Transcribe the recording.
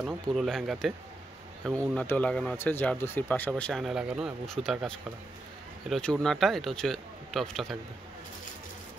পুরো লেহেঙ্গাতে এবং উন্নাতেও লাগানো আছে, জারদোসির পাশাপাশি আয়না লাগানো এবং সুতার কাজ করা। এটা হচ্ছে উন্নাটা, এটা হচ্ছে টপসটা থাকবে।